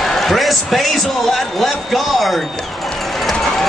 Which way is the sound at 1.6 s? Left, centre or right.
Centre.